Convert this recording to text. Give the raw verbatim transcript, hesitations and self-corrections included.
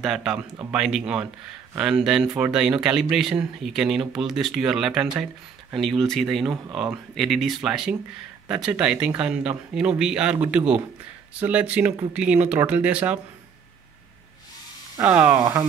That um, binding on. And then for the you know calibration, you can you know pull this to your left hand side and you will see the you know uh, L E Ds flashing. That's it, I think, and uh, you know we are good to go. So let's you know quickly you know throttle this up. Oh, I'm